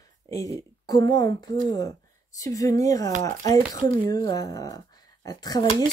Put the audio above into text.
Et comment on peut subvenir à être mieux, à travailler.